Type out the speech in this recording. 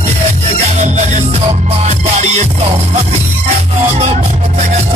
Yeah, you gotta love yourself, mind, body, and soul. I be on the microphone.